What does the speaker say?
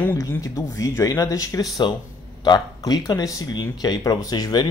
Um link do vídeo aí na descrição, tá? Clica nesse link aí para vocês verem.